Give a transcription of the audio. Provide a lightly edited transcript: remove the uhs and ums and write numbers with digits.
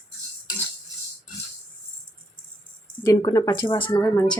దీనికి ఉన్న పచ్చివాసన పోయి మంచిగా.